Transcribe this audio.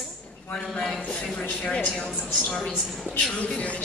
One of my favorite fairy tales and stories, true fairy.